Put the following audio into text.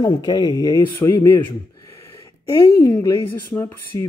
Não quer e é isso aí mesmo. Em inglês isso não é possível.